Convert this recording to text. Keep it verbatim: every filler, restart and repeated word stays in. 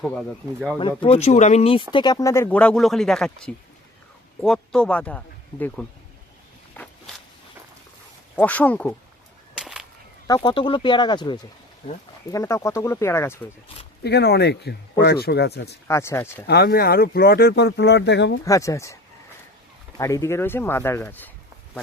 বাধা, তুমি যাও মানে যত প্রচুর। আমি নিচ থেকে আপনাদের গোড়াগুলো খালি দেখাচ্ছি, কত বাধা দেখুন, অসংখ্য। তাও কতগুলো পেয়ারা গাছ রয়েছে হ্যাঁ? এখানে? তাও কতগুলো পেয়ারা গাছ রয়েছে? এখানে অনেক, কয়েকশো গাছ আছে। আচ্ছা আচ্ছা। আমি আরো প্লটের পর প্লট দেখাবো। আচ্ছা আচ্ছা। আর এইদিকে রয়েছে মাদার গাছ।